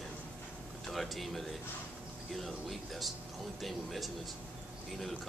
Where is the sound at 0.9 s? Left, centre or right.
Centre.